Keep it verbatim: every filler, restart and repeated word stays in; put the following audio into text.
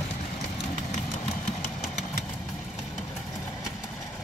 (no speech)